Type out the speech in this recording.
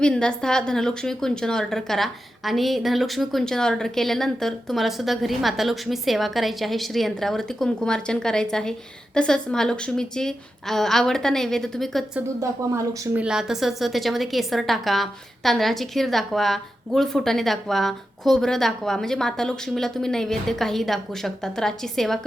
बिंदास्त हा धनलक्ष्मी कुंचन ऑर्डर करा आणि धनलक्ष्मी कुंचन ऑर्डर केल्यानंतर तुम्हाला सुद्धा घरी माता लक्ष्मी सेवा करायची आहे. श्रीयंत्रावरती कुंकुमार्चन करायचं आहे. तसंच महालक्ष्मीची आवडता नैवेद्य तुम्ही कच्चं दूध दाखवा महालक्ष्मीला, तसंच त्याच्यामध्ये केसर टाका, तांदळाची खीर दाखवा, गुळ फुटाणे दाखवा, खोबरं दाखवा, म्हणजे माता लक्ष्मीला तुम्ही नैवेद्य काही दाखवू शकता. तर आजची सेवा.